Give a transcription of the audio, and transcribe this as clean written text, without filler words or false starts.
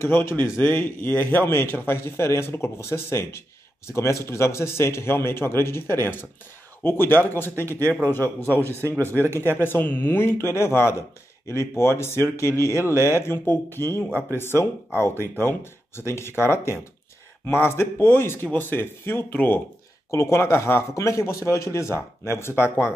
Que eu já utilizei e é realmente ela faz diferença no corpo, você sente. Você começa a utilizar, você sente realmente uma grande diferença. O cuidado que você tem que ter para usar o ginseng brasileiro é quem tem a pressão muito elevada. Ele pode ser que ele eleve um pouquinho a pressão alta, então você tem que ficar atento. Mas depois que você filtrou, colocou na garrafa, como é que você vai utilizar? Né? Você está com a